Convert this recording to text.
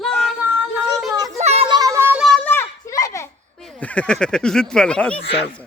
La la la la la la la. Şuraya be. Lütfen hadi sen.